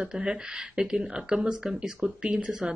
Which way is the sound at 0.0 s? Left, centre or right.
Centre.